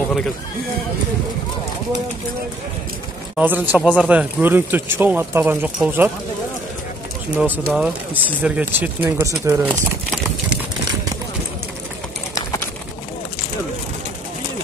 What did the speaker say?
Алган экен. Азырынча базарда көрүнүктүү чоң аттардан жок болуп жатат. Ушундай болсо дагы биз сиздерге четинен көрсөтө беребиз.